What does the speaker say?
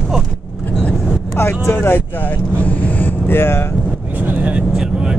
I thought I died. Yeah. We should have had Gerard.